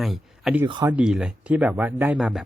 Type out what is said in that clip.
อันนี้คือข้อดีเลยที่แบบว่าได้มาแบบ